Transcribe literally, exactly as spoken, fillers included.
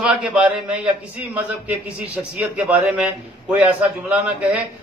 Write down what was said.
के बारे में या किसी मजहब के किसी शख्सियत के बारे में कोई ऐसा जुमला ना कहे।